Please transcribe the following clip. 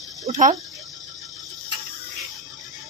उठाओ।